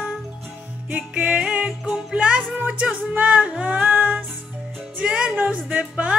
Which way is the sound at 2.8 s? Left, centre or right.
Right.